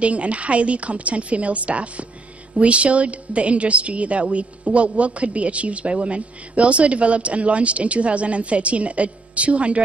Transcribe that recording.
And highly competent female staff. We showed the industry that what could be achieved by women. We also developed and launched in 2013 a 200.